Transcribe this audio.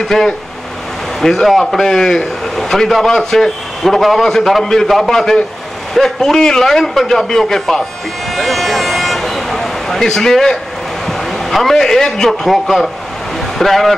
थे अपने फरीदाबाद से, गुड़गांव से धर्मवीर गाबा थे। एक पूरी लाइन पंजाबियों के पास थी। इसलिए हमें एकजुट होकर रहना।